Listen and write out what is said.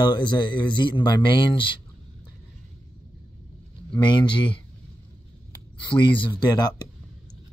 It was eaten by mange. Mangy. Fleas have bit up.